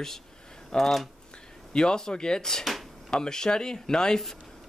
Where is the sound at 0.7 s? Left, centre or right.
Centre.